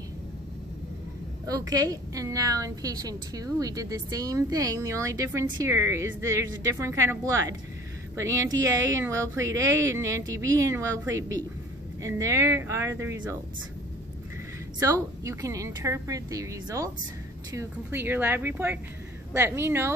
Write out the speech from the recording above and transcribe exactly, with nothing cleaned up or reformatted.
Okay, and now in patient two, we did the same thing. The only difference here is there's a different kind of blood. But anti-A in well plate A and anti-B in well plate B. And there are the results. So you can interpret the results to complete your lab report. Let me know.